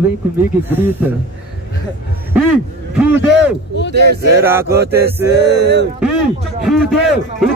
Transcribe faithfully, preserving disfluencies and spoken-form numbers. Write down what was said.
Vem comigo e grita. Ih, fudeu! O terceiro aconteceu. Ih, fudeu! O